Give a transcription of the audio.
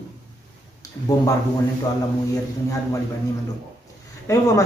bombardugol nden to Allah muuyi yerdi to ni haa ɗum waɗi banni man ɗo. Information.